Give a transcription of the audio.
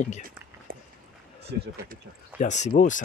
C'est beau ça.